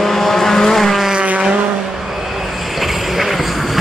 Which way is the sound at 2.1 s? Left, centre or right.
Centre.